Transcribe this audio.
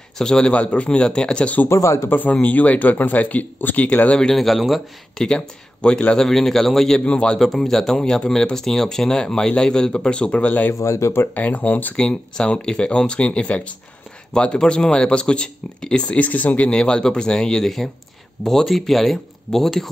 सबसे पहले वॉलपेपर्स में जाते हैं। अच्छा, super wallpaper for MIUI 12.5 की उसकी एक अलग वीडियो निकालूंगा, ठीक है, वो एक अलग वीडियो निकालूंगा। ये अभी मैं वॉलपेपर में जाता हूँ, यहाँ पे मेरे पास तीन ऑप्शन है, my live wallpaper, super live wallpaper and home screen sound effect, home screen effects। Wallpapers में हमारे पास कुछ इस किस्म के नए वॉलपेपर्स हैं, ये देखें, बहुत ही प्यारे, बहुत ही।